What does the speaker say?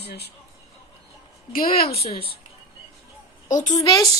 Görüyor musunuz? 35.